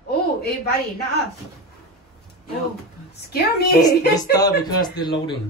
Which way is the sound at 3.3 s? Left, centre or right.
Left.